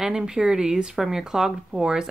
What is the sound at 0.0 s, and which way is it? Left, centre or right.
Speech, centre.